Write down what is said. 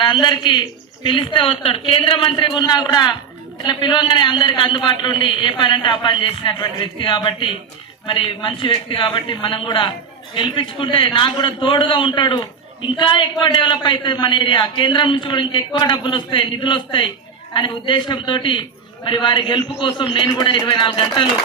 అందరికీ పిలిస్తే వస్తాడు. కేంద్ర మంత్రిగా ఉన్నా కూడా ఇట్లా పిలవంగానే అందరికి అందుబాటులో ఉండి ఏ పని అంటే ఆ పని చేసినటువంటి వ్యక్తి కాబట్టి, మరి మంచి వ్యక్తి కాబట్టి మనం కూడా గెలిపించుకుంటే నాకు కూడా తోడుగా ఉంటాడు. ఇంకా ఎక్కువ డెవలప్ అవుతుంది మన ఏరియా, కేంద్రం నుంచి కూడా ఇంకా ఎక్కువ డబ్బులు వస్తాయి, నిధులు వస్తాయి అనే ఉద్దేశంతో మరి వారి గెలుపు కోసం నేను కూడా 24 గంటలు.